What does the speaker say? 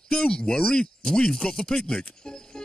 Don't worry, we've got the picnic.